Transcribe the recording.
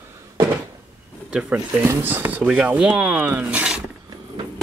Different things. So we got 1,